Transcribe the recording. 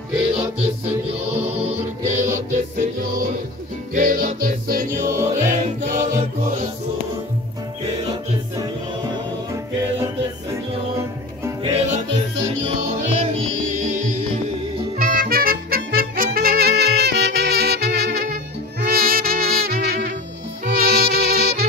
Quédate, Señor, quédate, Señor, quédate, Señor, en cada corazón. Quédate, Señor, quédate, Señor, quédate, Señor, en mí.